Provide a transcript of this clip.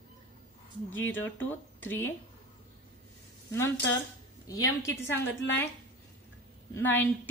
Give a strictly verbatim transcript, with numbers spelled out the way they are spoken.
zero two three. नंतर M किती सांगितलं आहे? नाईन्टी.